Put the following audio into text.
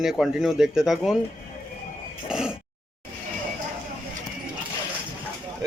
Continue দেখতে থাকুন।